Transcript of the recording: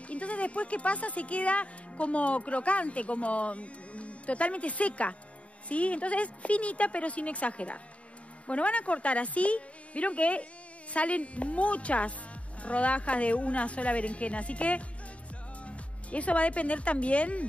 Entonces después, ¿qué pasa? Se queda como crocante, como totalmente seca, ¿sí? Entonces finita, pero sin exagerar. Bueno, van a cortar así. Vieron que salen muchas rodajas de una sola berenjena, así que eso va a depender también.